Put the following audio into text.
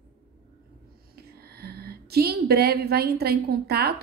Que em breve vai entrar em contato.